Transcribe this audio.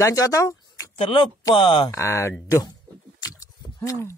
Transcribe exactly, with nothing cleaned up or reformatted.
Ganco atau? Terlepas. Aduh. Hmm.